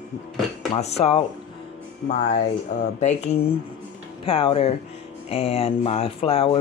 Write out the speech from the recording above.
My salt, my baking powder, and my flour.